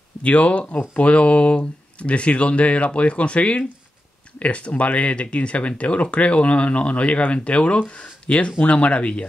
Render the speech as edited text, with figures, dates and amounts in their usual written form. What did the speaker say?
Yo os puedo decir dónde la podéis conseguir. Esto vale de 15 a 20 euros, creo, no llega a 20 euros, y es una maravilla.